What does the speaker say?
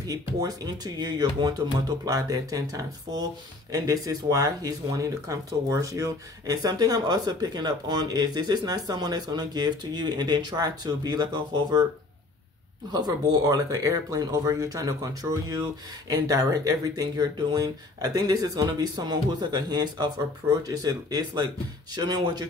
He pours into you, you're going to multiply that 10 times full. And this is why he's wanting to come towards you. And something I'm also picking up on is this is not someone that's going to give to you and then try to be like a hoverboard or like an airplane over you, trying to control you and direct everything you're doing. I think this is going to be someone who's like a hands-off approach. It's like, show me what you